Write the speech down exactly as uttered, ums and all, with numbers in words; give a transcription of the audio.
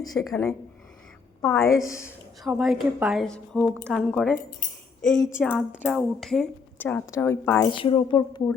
সেখানে পায়েস, সবাইকে পায়েস ভোগ দান করে। এই চাঁদটা উঠে, চাঁদটা ওই পায়েসের ওপর পড়ে।